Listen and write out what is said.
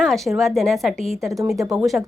आशीर्वाद देण्यासाठी. तर तुम्ही ते बघू शकता.